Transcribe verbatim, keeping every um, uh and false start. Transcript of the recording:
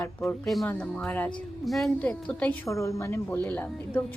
তারপর প্রেমানন্দ মহারাজ, ওনারা কিন্তু এতটাই সরল, মানে বলে লাভ একদম।